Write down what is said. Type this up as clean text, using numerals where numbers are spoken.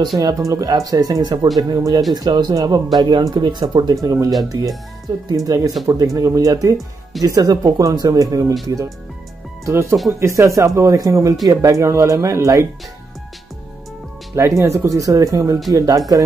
दोस्तों यहाँ पर हम लोग को ऐप सजेशन की सपोर्ट देखने को मिल जाती है। इसके अलावा दोस्तों यहाँ पर बैकग्राउंड के भी एक सपोर्ट देखने को मिल जाती है। तो तीन तरह की सपोर्ट देखने को मिल जाती है जिस तरह से पोको लॉन्चर में देखने को मिलती है। तो दोस्तों कुछ इस तरह से आप लोगों को देखने को मिलती है बैकग्राउंड वाले में लाइटिंग ऐसे कुछ इस तरह देखने को मिलती है। डार्क करेंगे।